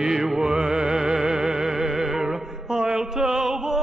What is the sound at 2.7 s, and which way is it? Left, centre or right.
Music, right.